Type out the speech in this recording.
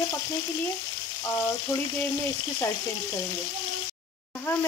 पकने के लिए और थोड़ी देर में इसकी साइड चेंज करेंगे। यहाँ।